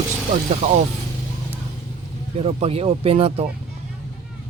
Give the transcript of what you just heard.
Pag naka-off. Pero pag i-open na to,